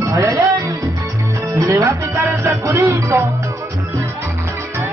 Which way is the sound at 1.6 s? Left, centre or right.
Right.